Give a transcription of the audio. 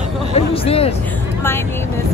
And who's this? My name is